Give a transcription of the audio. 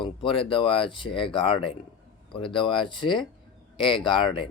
পরে দেওয়া আছে এ গার্ডেন, পরে দেওয়া আছে এ গার্ডেন।